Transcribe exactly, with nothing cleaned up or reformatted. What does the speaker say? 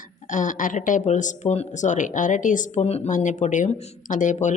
അര table spoon sorry അര teaspoon മഞ്ഞൾപ്പൊടിയും അതേപോലെ.